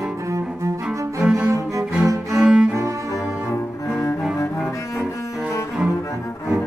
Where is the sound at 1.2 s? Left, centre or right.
Centre.